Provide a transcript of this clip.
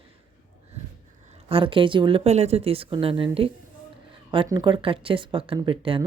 అర కేజీ ఉల్లిపాయలు అయితే తీసుకున్నానండి. వాటిని కూడా కట్ చేసి పక్కన పెట్టాను.